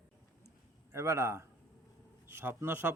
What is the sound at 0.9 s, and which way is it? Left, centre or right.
A man's voice, right.